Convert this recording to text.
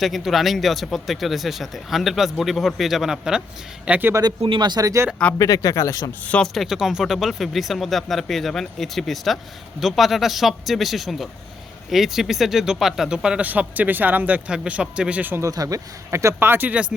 কিন্তু রানিং দেওয়া আছে প্রত্যেকটা ড্রেসের সাথে। 100+ বডি বহর পেয়ে যাবেন আপনারা। একেবারে পূর্ণিমা শাড়িজের আপডেট একটা কালেকশন, সফট একটা কমফোর্টেবল ফেব্রিক্সের মধ্যে আপনারা পেয়ে যাবেন এই থ্রি পিসটা। দোপাট্টাটা সবচেয়ে বেশি সুন্দর। এই থ্রি পিসের যে দোপাট্টাটা সবচেয়ে বেশি আরামদায়ক থাকবে, সবচেয়ে বেশি সুন্দর থাকবে। একটা পার্টি ড্রেস।